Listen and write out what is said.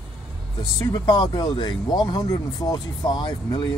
The Superpower Building, £145 million.